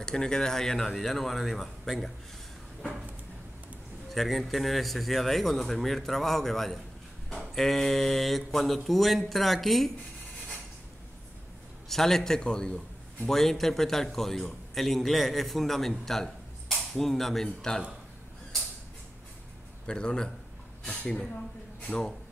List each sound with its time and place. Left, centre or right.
0.0 s a man's voice: centre
4.1 s a man's voice: centre
11.9 s a man's voice: centre
13.3 s a man's voice: centre
19.9 s a man's voice: centre